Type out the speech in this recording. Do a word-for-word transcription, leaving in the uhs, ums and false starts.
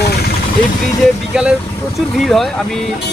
এই ব্রিজে বিকালে প্রচুর ভিড় হয়। আমি।